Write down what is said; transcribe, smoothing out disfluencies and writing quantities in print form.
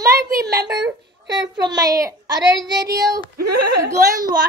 Might remember her from my other video. Go and watch.